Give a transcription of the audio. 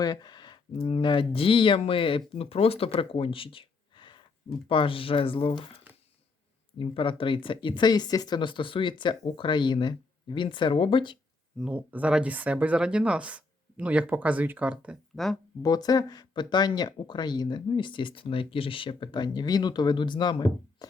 Діями, ну, просто прикончить. Паж жезлов, імператриця. І це, естественно, стосується України. Він це робить, ну, заради себе і заради нас. Ну, як показують карти. Да? Бо це питання України. Ну, естественно, які ж ще питання. Війну то ведуть з нами.